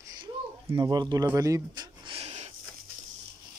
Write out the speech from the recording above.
هنا برضو لباليب.